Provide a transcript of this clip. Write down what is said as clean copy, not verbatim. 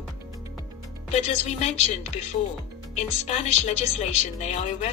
But as we mentioned before, in Spanish legislation they are